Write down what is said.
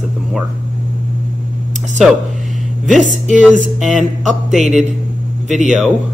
Of them were. So this is an updated video.